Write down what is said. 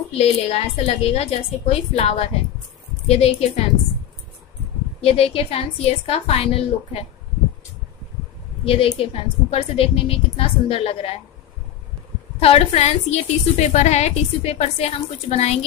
ले लेगा, ऐसा लगेगा जैसे कोई फ्लावर है। ये देखिए फ्रेंड्स, ये देखिए फ्रेंड्स, ये इसका फाइनल लुक है। ये देखिए फ्रेंड्स, ऊपर से देखने में कितना सुंदर लग रहा है। थर्ड फ्रेंड्स, ये टिश्यू पेपर है। टिश्यू पेपर से हम कुछ बनाएंगे।